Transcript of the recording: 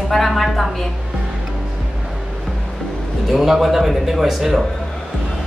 Para amar también. Yo tengo una cuenta pendiente con ese loco.